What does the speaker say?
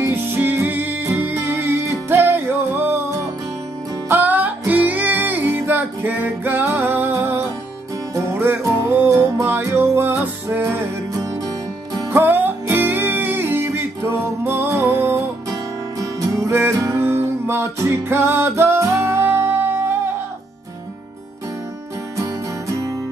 してよ。愛だけが俺を迷わせる。恋人も揺れる街角。